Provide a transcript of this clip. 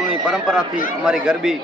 પરંપરાથી અમારી ગરબી.